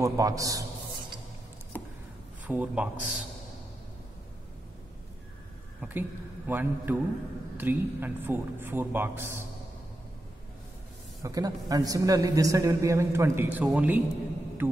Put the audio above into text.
Box, 4 box. Okay, 1, 2, 3 and 4, 4 box. Okay, now and similarly this side will be having 20, so only 2.